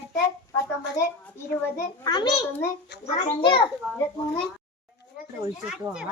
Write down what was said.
8, 19, 20, 21, 22, 23.